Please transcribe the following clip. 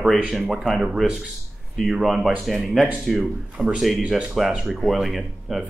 Vibration, what kind of risks do you run by standing next to a Mercedes S-Class recoiling at